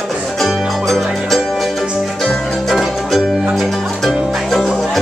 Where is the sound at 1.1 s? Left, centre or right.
Centre.